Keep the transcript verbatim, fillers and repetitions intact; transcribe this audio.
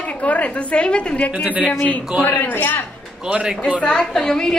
Que corre. Entonces él me tendría que decir a mí, corre. Corre, corre. Exacto, yo me iría.